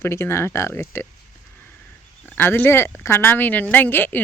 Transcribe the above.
പിടിക്കുന്നതാണ് target. അതിൽ കണ്ണാമീനുണ്ടെങ്കിൽ.